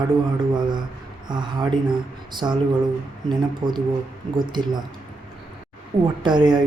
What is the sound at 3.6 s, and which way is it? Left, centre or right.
Speech, centre.